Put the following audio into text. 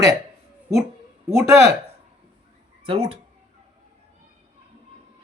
उठ उठ, चल उठ.